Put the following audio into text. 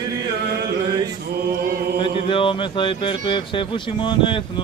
Ετιδεόμεθα υπέρ του ευσεβούς ημών έθνους.